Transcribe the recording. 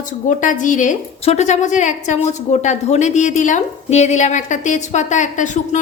গোটা জিরে, ছোট চামচের 1 চামচ গোটা ধনে দিয়ে দিলাম। দিয়ে দিলাম একটা তেজপাতা, একটা শুকনো